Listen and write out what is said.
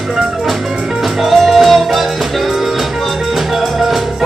Oh, what he's done, what he's done.